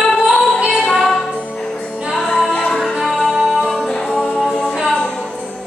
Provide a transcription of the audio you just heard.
I won't give up. No, no, no, no.